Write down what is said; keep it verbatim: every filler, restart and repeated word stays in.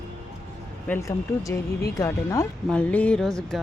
Welcome to J V V garden all. మళ్ళీ ఈరోజు.